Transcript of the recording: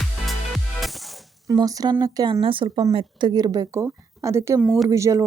ಮೊಸರನ್ನಕ್ಕೆ ಅನ್ನ ಸ್ವಲ್ಪ ಮೆತ್ತಗಿರಬೇಕು, ಅದಕ್ಕೆ 3 ವಿಷಲ್.